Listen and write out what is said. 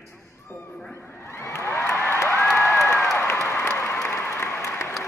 Okra.